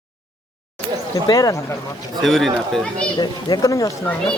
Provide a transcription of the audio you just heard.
మీ పేరన్న? శివరి నా పేరు. ఎక్కడి నుంచి వస్తున్నారు?